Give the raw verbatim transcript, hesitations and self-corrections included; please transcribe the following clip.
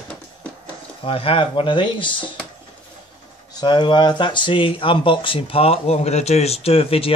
I have one of these. So uh, that's the unboxing part. What I'm going to do is do a video.